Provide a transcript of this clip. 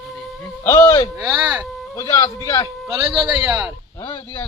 ওই। হ্যাঁ। কই যাস? এদিকে আয়। কলেজে যাই আর। হ্যাঁ, এদিকে আয়।